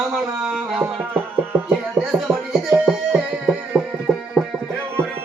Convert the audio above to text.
ఏ దేశమనిదే?